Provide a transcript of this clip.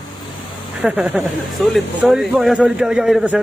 Solid po. Solid po, kaya solid talaga kayo dito, sir.